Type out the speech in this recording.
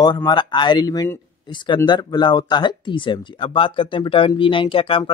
और हमारा iron element इसके अंदर मिला होता है 30 mg। अब बात करते हैं विटामिन B9 क्या काम करता।